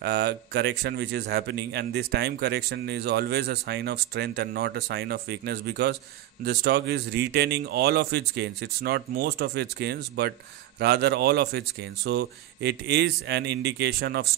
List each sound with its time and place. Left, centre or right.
0.0 s speech: right